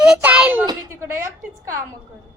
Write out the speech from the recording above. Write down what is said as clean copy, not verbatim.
Mummy तिकडे एकटीच काम कर.